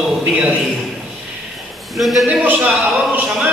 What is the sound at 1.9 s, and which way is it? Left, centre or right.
Speech, centre.